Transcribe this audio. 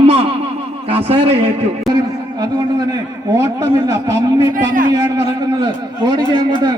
അമ്മ കസേര ഏറ്റു. അതുകൊണ്ട് തന്നെ ഓട്ടമില്ല, പമ്മി പമ്മിയാണ് നടക്കുന്നത്. ഓടിക്കുക അങ്ങോട്ട്.